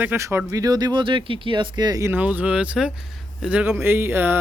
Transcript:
একটা short video দিব যে কি কি আজকে ইনহাউস হয়েছে। যেরকম এই।